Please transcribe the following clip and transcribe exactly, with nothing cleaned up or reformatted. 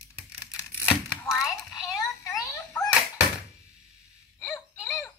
One, two, three, flip. Loop-de-loop.